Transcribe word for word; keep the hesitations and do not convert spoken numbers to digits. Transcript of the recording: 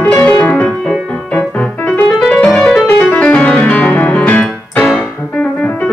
(no speech)